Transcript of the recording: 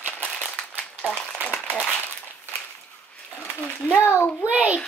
No way!